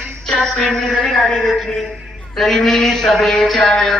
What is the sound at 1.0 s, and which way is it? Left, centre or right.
Speech, centre.